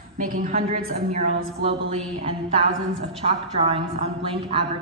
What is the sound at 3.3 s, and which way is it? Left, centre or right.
A woman's voice, right.